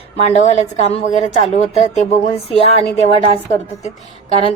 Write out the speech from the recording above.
मांडव घालायचं काम वगैरे चालू होतं. ते बघून सिया आणि देवा डान्स करत होते, कारण.